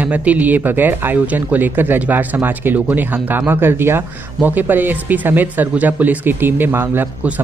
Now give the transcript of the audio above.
सहमति लिए बगैर आयोजन को लेकर रजवार समाज के लोगों ने हंगामा कर दिया। मौके पर एएसपी समेत सरगुजा पुलिस की टीम ने मामला को।